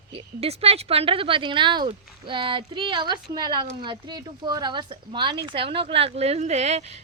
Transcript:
Dispatch பண்ணுறது பார்த்தீங்கன்னா 3 hours மேலே ஆகுங்க. 3 to 4 hours. Morning 7 O கிளாக்லேருந்து.